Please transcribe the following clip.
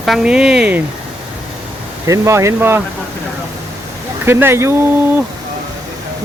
ฝั่งนี้ เห็นบ่ เห็นบ่ ขึ้นได้อยู่